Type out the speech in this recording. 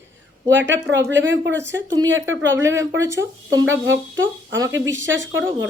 ও একটা প্রবলেমে পড়েছে, তুমি একটা প্রবলেমে পড়েছো, তোমরা ভক্ত, আমাকে বিশ্বাস করো।